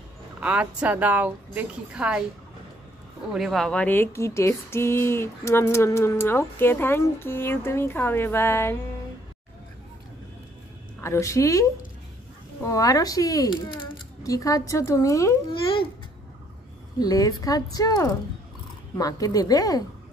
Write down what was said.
আচ্ছা দাও দেখি খাই। ওরে বাবা রে, কি tasty. Okay, thank you, তুমি খাও এবার। আরশি, ও আরশি, কি খাচ্ছ তুমি? লেজ খাচ্ছ? মাকে দেবে?